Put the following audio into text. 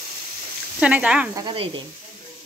ಚೆನ್ನಾಯ್ತಾ? ಸಖತ್ತಾಗಿದೆ.